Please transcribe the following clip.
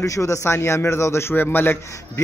شو د ثانیه مرزا او د شعیب ملک.